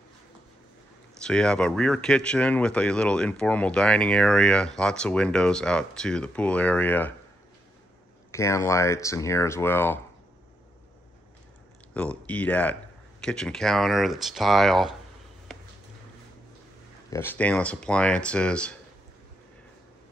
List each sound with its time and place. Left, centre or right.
1.2 s speech: centre
8.3 s speech: centre
11.9 s speech: centre
17.1 s speech: centre